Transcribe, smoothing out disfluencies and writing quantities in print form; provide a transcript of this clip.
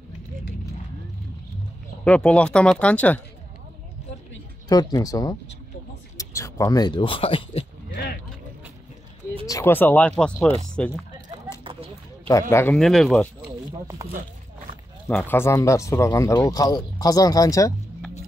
Полуавтомат канча? 4000 сом, а? Чыгып калмайды. Чыгып калса, лайк басып коесуз, эже. Так, дагы эмнелер бар? Мына казандар сурагандар. Ол казан канча?